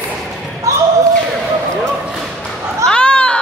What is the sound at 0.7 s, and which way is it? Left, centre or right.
Basketball bounce, right.